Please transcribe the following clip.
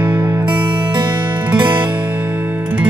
(no speech)